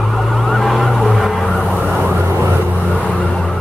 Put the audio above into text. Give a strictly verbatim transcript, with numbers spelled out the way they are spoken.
(no speech)